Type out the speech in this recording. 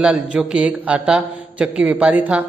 जो कि एक आटा चक्की व्यापारी था।